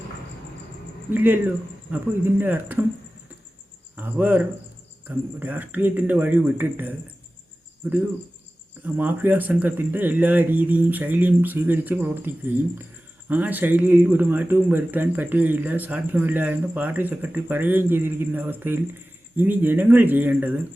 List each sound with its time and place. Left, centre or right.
1.1 s speech: centre
3.9 s speech: centre
8.8 s speech: centre